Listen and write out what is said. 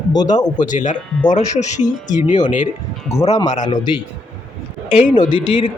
বোদা উপজেলার বড়শশী ইউনিয়নের ঘোড়ামারা নদী। এই নদীটির